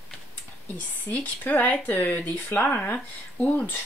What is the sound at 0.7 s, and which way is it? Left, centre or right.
Speech, left.